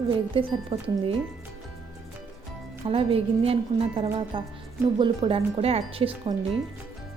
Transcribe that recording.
వేగితే సరిపోతుంది. అలా వేగింది అనుకున్న తర్వాత నువ్వుల పొడిని కూడా యాడ్ చేసుకోండి.